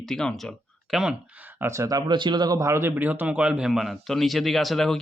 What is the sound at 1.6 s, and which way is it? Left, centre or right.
Speech, right.